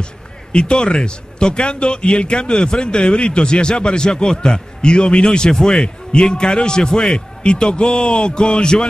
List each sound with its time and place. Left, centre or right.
0.5 s a man's voice: left
7.2 s a man's voice: left